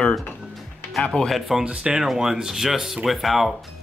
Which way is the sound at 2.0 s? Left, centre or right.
Centre.